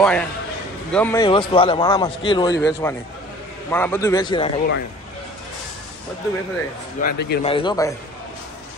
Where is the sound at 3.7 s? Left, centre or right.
Centre.